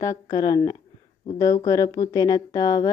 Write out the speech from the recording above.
කරන්න. උදව් කරපු තැනැත්තාව.